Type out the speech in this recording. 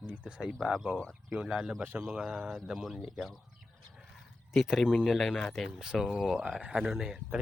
Dito sa ibabaw at yung lalabas ng mga damon ligaw. Titrimin na lang natin. So, ano na yan.